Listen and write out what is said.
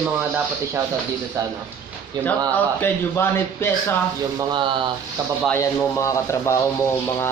Mga dapat i-shoutout dito sa ano? Yung mga Shout out kay Giovanni Pesa. Yung mga kababayan mo, mga katrabaho mo, mga